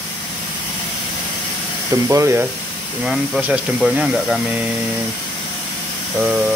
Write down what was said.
Dempul ya, cuman proses dempulnya nggak kami.